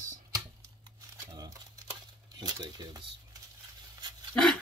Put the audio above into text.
I shouldn't say kids.